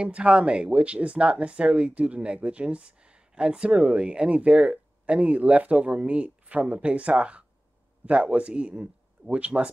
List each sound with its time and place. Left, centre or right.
0.0 s speech: right